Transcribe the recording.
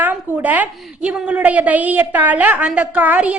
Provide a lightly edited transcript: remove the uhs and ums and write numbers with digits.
கூட இவங்களுடைய தைரியத்தால அந்த காரிய